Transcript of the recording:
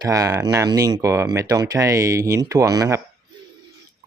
ถ้าน้ำนิ่งก็ไม่ต้องใช้หินถ่วงนะครับ